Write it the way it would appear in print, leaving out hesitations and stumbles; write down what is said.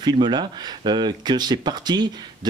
Film-là que c'est parti.